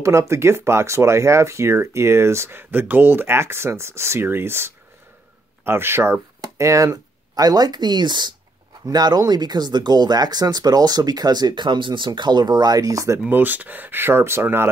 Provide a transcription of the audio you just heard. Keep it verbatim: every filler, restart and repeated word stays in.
Open up the gift box, what I have here is the Gold Accents series of Sharp, and I like these not only because of the gold accents, but also because it comes in some color varieties that most Sharps are not.